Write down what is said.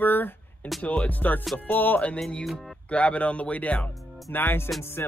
Until it starts to fall, and then you grab it on the way down. Nice and simple.